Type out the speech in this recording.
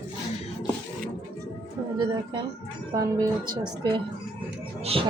এই যে দেখেন, তানভীর হচ্ছে আজকে।